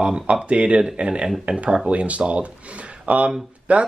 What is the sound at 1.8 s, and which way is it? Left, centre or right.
Speech, right.